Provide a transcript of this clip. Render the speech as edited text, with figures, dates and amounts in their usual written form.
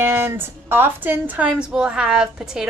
And oftentimes we'll have potato